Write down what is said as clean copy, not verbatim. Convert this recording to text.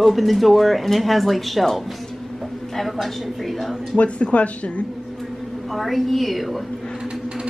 Open the door and it has like shelves. I have a question for you though. What's the question? Are you